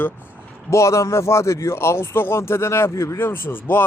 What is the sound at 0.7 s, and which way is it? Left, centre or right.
Speech, left.